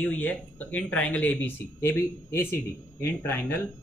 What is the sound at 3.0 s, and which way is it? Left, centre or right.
Speech, left.